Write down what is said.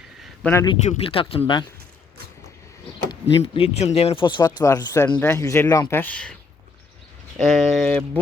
Buna lityum pil taktım ben. Lityum demir fosfat var üzerinde 150 amper.